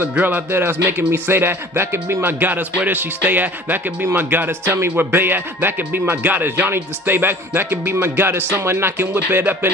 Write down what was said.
A girl out there that's making me say that. That could be my goddess. Where does she stay at? That could be my goddess. Tell me where Bay at. That could be my goddess. Y'all need to stay back. That could be my goddess. Someone I can whip it up and